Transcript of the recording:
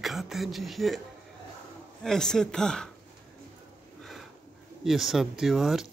दिखाते हैं जी, ये ऐसे था, ये सब दीवार।